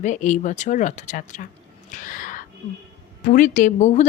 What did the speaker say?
এই বছর রথযাত্রা। পুরীতে বহু।